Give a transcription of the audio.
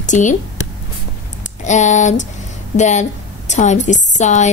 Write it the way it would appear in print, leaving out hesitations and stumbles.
15, and then times the sine.